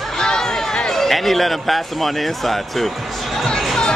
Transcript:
And he let him pass him on the inside, too.